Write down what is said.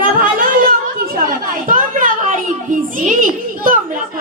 ভালো লক্ষ্মী সবাই, তোমরা ভারী বিশ্রী, তোমরা।